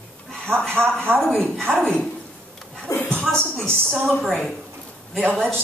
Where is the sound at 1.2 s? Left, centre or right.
Centre.